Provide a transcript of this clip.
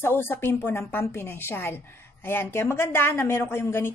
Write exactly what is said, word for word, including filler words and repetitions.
Sa usapin po ng pampinansyal. Ayan, kaya maganda na meron kayong ganito.